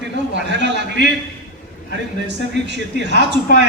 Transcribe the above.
वाढायला लागली आणि नैसर्गिक शेती हाच उपाय.